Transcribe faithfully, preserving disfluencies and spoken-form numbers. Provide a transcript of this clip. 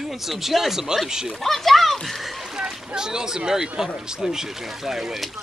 Doing some, she's on some other shit. Watch out! She's on some Mary Poppins type shit. She's gonna fly away.